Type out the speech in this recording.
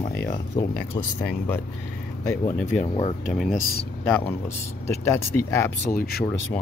My little necklace thing, but it wouldn't have even worked. I mean, that's the absolute shortest one.